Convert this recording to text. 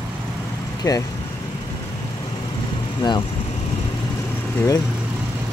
Okay. Now, you ready?